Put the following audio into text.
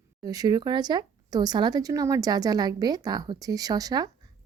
তো শুরু করা যাক। তো সালাদের জন্য আমার যা যা লাগবে তা হচ্ছে শসা,